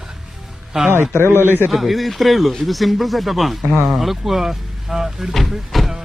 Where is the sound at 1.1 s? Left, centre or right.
Right.